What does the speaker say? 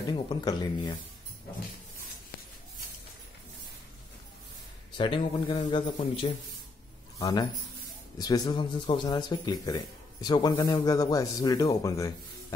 Setting open कर लेनी है। सेटिंग ओपन करने के बाद आपको नीचे आना है, स्पेशल फंक्शंस का ऑप्शन है, इस पर क्लिक करें। इसे ओपन करने के बाद आपको एक्सेसिबिलिटी ओपन करें।